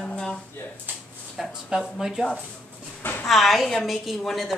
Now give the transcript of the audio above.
And that's about my job. I am making one of the